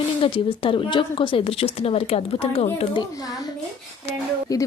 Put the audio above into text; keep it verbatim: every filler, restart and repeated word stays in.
జీవిస్తారు. ఉద్యోగం కోసం ఎదురు చూస్తున్న వారికి అద్భుతంగా ఉంటుంది. ఇది.